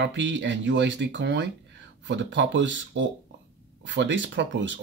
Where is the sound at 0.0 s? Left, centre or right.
Right.